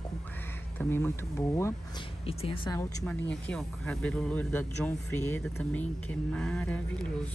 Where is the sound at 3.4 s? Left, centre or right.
Centre.